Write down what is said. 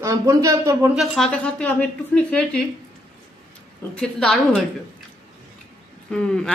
তোর বোনকে খাওয়াতে খাওয়াতে আমি একটুখানি খেয়েছি, খেতে দারুণ হয়েছে।